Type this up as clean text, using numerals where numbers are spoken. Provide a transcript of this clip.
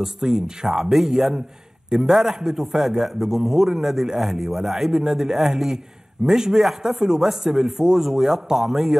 فلسطين شعبيا. امبارح بتفاجأ بجمهور النادي الأهلي ولاعبي النادي الأهلي مش بيحتفلوا بس بالفوز ويا الطعمية.